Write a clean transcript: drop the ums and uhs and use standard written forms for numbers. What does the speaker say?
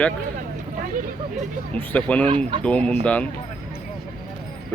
Mustafa'nın doğumundan.